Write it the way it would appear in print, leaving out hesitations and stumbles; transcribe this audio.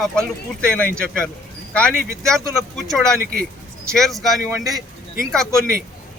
పనులు పూర్తయినాయని చెప్పారు. కానీ విద్యార్థులకు కూర్చోవడానికి చైర్స్ కానివ్వండి, ఇంకా కొన్ని